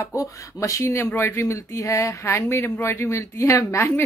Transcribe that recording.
आपको machine embroidery मिलती है, हैंडमेड एम्ब्रॉयडरी मिलती है, मैन मेड।